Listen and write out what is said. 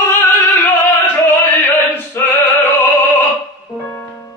Della gioia in seno.